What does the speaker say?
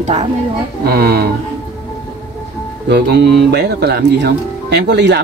Tả mấy gói. Ừ. Rồi con bé nó có làm gì không? Em có đi làm?